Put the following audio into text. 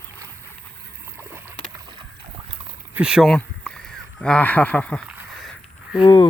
Fish on. Aaha. Oh.